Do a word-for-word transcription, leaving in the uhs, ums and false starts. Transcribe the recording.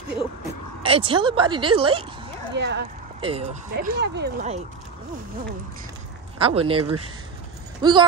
Hey, tell everybody this late? Yeah. Yeah. They be having like, I don't know. I would never. We going.